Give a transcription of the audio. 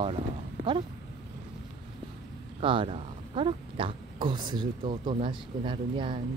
ロコロコロコロ、抱っこするとおとなしくなるにゃん。